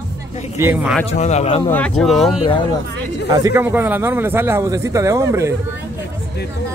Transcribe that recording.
Bien macho anda hablando, puro hombre habla. Así como cuando a la Norma le sale esa vocecita de hombre.